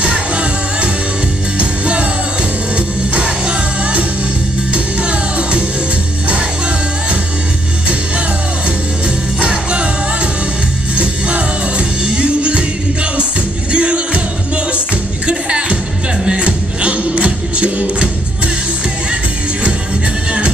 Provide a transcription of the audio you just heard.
You believe in ghosts, you're the girl I love the most. You could have a better man, but I'm the one you chose. When I say I need you, I'm never gonna.